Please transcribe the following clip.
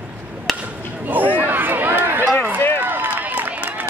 Oh.